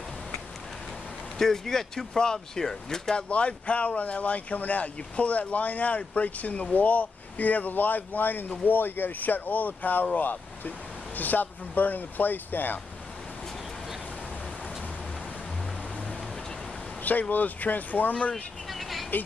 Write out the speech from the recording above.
Dude, you got two problems here. You've got live power on that line coming out. You pull that line out, it breaks in the wall. You have a live line in the wall, you got to shut all the power off to stop it from burning the place down. Second of all, those transformers,